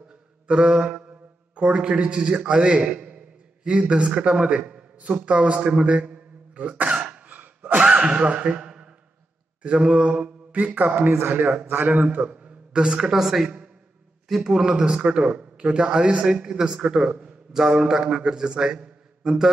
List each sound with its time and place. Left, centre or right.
0.5 s a man's voice: centre
5.9 s throat clearing: right
7.2 s a sound: right
7.9 s a man's voice: right
10.5 s speech: right
12.2 s a man's voice: right